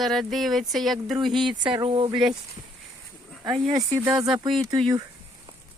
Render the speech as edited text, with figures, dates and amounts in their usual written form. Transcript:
Зараз дивиться, як другі це роблять. А я завжди запитую.